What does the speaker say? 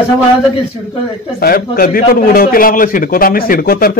असं म्हणायचं की सिडको एकटं साहेब, कधी पण उडवतील आम्हाला सिडकोत. आम्ही सिडकोतर्फे.